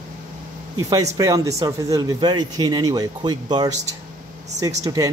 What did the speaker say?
If I spray on this surface, it will be very thin anyway. Quick burst, 6 to 10.